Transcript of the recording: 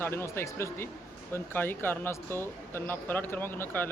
9:30 वाजता एक्सप्रेस होती, पण काही कारणास्तव त्यांना फलाट क्रमांक न कळाल्या.